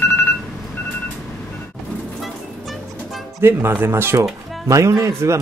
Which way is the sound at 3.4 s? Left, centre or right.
Right.